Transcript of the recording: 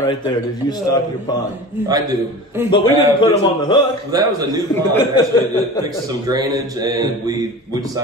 Right there. Did you stock your pond? I do. But we didn't put them on the hook. Well, that was a new pond. Actually, it fixed some drainage, and we decided.